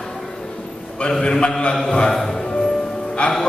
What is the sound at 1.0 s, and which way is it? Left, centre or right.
A man's voice, centre.